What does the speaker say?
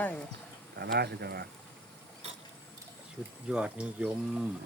ศาลาคือจังว่า ชุดยอดนิยม